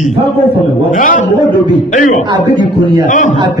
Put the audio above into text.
F'an k'o faamuya wa mɔgɔ dɔ bɛ yen. A bɛ k'i kɔniya. A.